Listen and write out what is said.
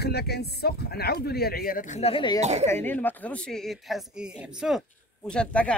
خلا كاين السوق، نعاودوا ليا العيالات، خلا غير العيالات اللي كاينين ما قدروش يحبسوه وجات كاع.